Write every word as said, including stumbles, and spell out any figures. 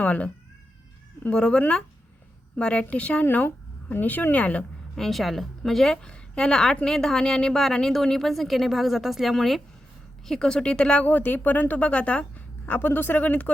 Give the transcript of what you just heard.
आलं, बरोबर ना? बारा आठे शहाण्णव आणि शून्य आलं, ऐंशी आलं. म्हणजे याला आठने, दहाने आणि बाराने दोन्ही पण संख्येने भाग जात असल्यामुळे ही कसोटी इथे लागू होती. परंतु बघा, आता आपण दुसरं गणित करू.